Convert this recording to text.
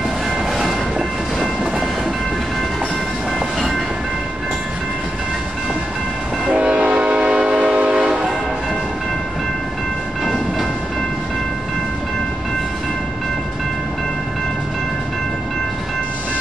(no speech)